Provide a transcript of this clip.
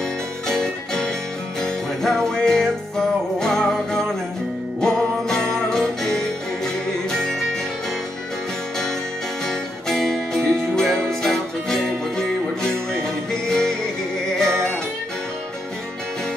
When I went for a walk on that warm autumn day, did you ever stop to think what we were doing here?